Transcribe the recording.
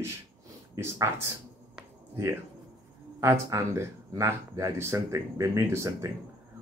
Is at here. At and na, they are the same thing. They mean the same thing.